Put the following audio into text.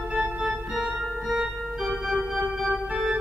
(no speech)